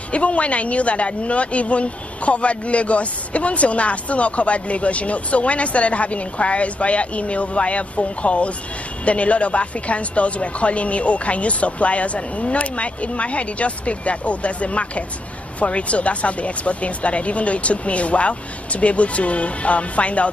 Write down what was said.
Even when I knew that I'd not even covered Lagos, even till now, I've still not covered Lagos. So when I started having inquiries via email, via phone calls, then a lot of African stores were calling me, "Oh, can you supply us?" And in my head, it just clicked that, oh, there's a market for it. So that's how the export thing started, even though it took me a while to be able to find out.